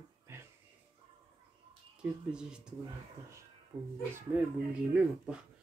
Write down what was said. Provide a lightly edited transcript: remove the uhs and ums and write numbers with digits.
Ket beji tu bun gime, bun gime mapa.